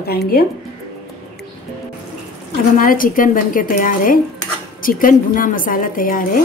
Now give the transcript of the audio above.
पकाएंगे। अब हमारा चिकन बनके तैयार है। चिकन भुना मसाला तैयार है।